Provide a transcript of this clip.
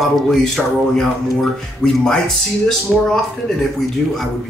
Probably start rolling out more. We might see this more often, and if we do, I would be